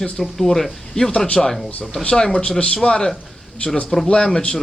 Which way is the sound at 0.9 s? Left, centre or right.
Left.